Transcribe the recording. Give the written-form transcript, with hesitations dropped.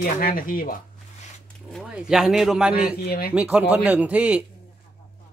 5 นาทีบ่ โอ้ย อย่างนี้รู้ไหม 5 นาทีไหม มีคนคนหนึ่งที่